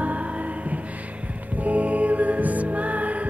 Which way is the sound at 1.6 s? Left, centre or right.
Right.